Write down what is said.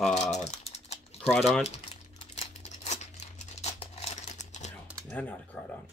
Crawdaunt. No, not a Crawdaunt.